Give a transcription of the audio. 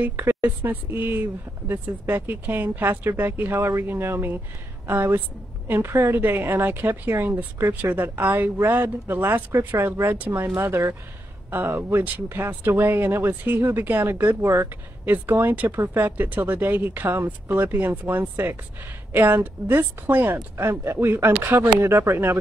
Christmas Eve. This is Becky Kane, Pastor Becky, however you know me. I was in prayer today and I kept hearing the scripture that I read, the last scripture I read to my mother when she passed away, and it was, "He who began a good work is going to perfect it till the day he comes," Philippians 1:6. And this plant, I'm covering it up right now.